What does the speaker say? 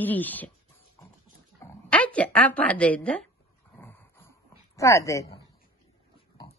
Ирися. Атя, а падает, да? Падает.